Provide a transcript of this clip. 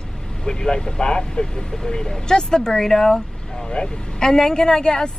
Would you like the box or just the burrito? Just the burrito. Alrighty. And then can I get a